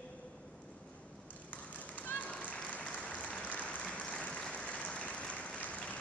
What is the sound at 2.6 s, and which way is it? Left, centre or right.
Applause, left.